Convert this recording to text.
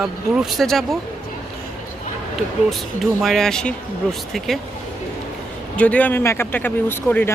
ব্রুটসে যাব, একটু ব্রুটস ঢুমারে আসি ব্রুটস থেকে। যদিও আমি makeup take up use করি না।